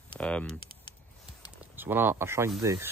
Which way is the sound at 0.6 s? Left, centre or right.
Centre.